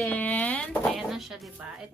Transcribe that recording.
Then, ayan na siya, diba?